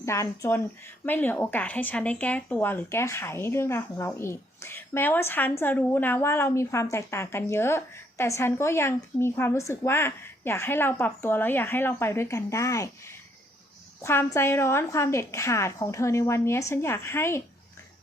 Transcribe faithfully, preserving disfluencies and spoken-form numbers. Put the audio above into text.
ดันจนไม่เหลือโอกาสให้ฉันได้แก้ตัวหรือแก้ไขเรื่องราวของเราอีก แม้ว่าฉันจะรู้นะว่าเรามีความแตกต่างกันเยอะ แต่ฉันก็ยังมีความรู้สึกว่าอยากให้เราปรับตัวแล้วอยากให้เราไปด้วยกันได้ ความใจร้อนความเด็ดขาดของเธอในวันนี้ฉันอยากให้